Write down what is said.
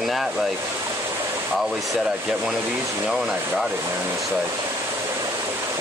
That, like, I always said I'd get one of these, you know, and I got it, man. It's like